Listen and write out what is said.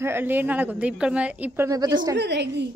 लेने वाला कौन था? इबकल मैं बस स्टैंड रहेगी।